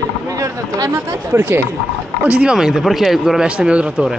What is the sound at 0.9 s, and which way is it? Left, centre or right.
Speech, right.